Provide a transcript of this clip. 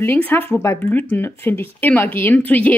Frühlingshaft, wobei Blüten, finde ich, immer gehen, zu jedem.